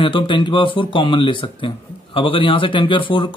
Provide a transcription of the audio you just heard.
है तो हम 10 की पावर 4 कॉमन ले सकते हैं। अब अगर यहां से 10 की पावर 4